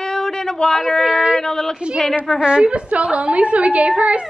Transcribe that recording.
Food and a water and a little container for her. She was so lonely, so we gave her a